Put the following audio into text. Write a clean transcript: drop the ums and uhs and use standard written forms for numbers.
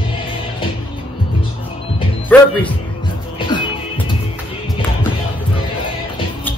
Burpees.